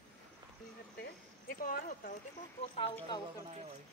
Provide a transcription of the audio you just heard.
करते एक और होता है, देखो वो ताऊ ताऊ करके।